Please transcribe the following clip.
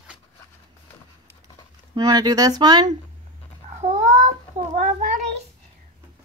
You want to do this one?